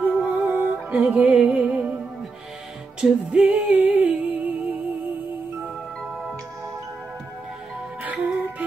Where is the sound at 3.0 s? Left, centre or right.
Right.